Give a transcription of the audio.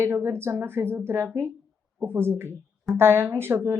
এই রোগের জন্য ফিজিওথেরাপি উপযোগী। তাই আমি শফিউল।